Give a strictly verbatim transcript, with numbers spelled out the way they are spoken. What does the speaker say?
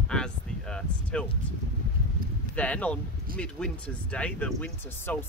as the Earth's tilt. Then, on Midwinter's Day, the winter solstice,